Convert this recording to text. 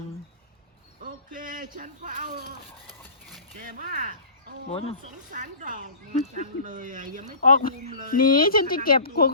โอเค ฉันก็เอา แต่ว่าโอ้ โห สงสารดอกมันจังเลยอ่ะยังไม่ ออก ตูมเลย หนีฉันจะเก็บ